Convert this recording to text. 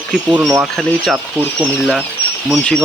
Lakshmipur, Noakhali, Chandpur, Comilla, Munshiganj.